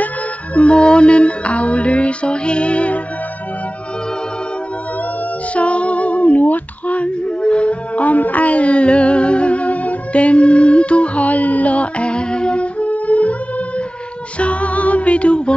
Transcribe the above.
Månen afløser her. Sov nu og drøm om alle dem, du holder af. Så vil du.